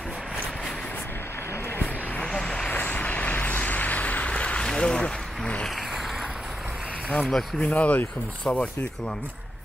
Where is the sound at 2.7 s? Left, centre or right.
Left.